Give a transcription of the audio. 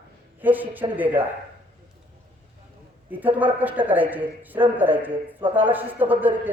हे शिक्षण वेगळं आहे. इथं तुम्हाला कष्ट करायचे, श्रम करायचे, स्वतःला शिस्तबद्ध.